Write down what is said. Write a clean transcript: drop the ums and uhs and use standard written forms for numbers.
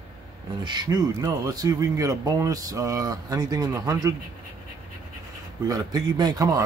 And a schnood. No, let's see if we can get a bonus. Anything in the 100. We got a piggy bank. Come on,